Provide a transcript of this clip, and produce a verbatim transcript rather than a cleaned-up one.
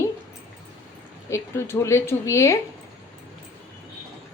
একটু ঝোলে চুবিয়ে।